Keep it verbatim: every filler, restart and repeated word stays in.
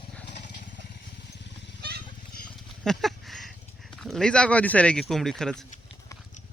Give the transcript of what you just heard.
लई जागा दिसायला की कोंबडी खरंच.